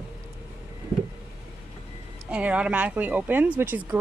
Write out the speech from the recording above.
And it automatically opens, which is great.